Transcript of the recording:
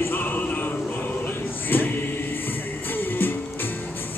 On a rolling sea.